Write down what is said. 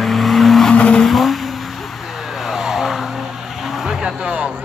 Le 14.